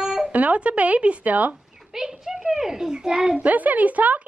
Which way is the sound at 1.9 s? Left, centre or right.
Centre.